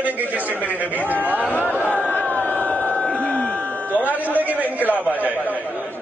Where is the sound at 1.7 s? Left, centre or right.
Right.